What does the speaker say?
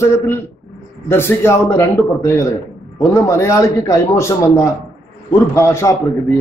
പുസ്തകത്തിൽ ദർശിക്കാവുന്ന രണ്ട് പ്രത്യേകതകൾ. ഒന്ന്, മലയാളിക്ക് കൈമോശം വന്ന ഒരു ഭാഷാ പ്രകൃതിയെ.